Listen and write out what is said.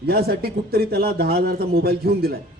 यासाठी कुठतरी त्याला 10,000चा मोबाईल घेऊन दिलाय.